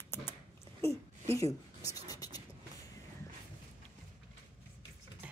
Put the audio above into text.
Hey, Bijou.